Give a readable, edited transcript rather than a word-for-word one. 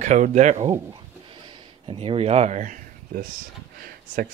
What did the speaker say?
Code there. Oh, and here we are. This sexy.